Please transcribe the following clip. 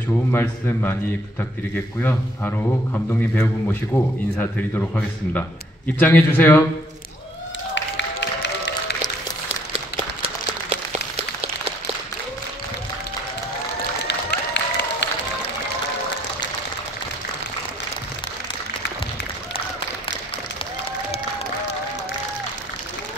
좋은 말씀 많이 부탁드리겠고요. 바로 감독님 배우분 모시고 인사드리도록 하겠습니다. 입장해 주세요.